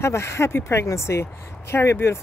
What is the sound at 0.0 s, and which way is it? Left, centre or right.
Speech, left.